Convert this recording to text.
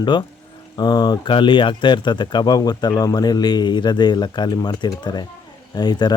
ಖಾಲಿ ಆಗ್ತಾ ಇರ್ತತೆ. ಕಬಾಬ್ ಗೊತ್ತಲ್ವ, ಮನೆಯಲ್ಲಿ ಇರೋದೇ ಇಲ್ಲ, ಖಾಲಿ ಮಾಡ್ತಿರ್ತಾರೆ ಈ ಥರ.